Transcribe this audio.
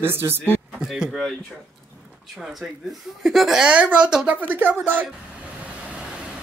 Mr. Spook. Hey, bro, you trying to take this one? Hey, bro, don't drop the camera, dog.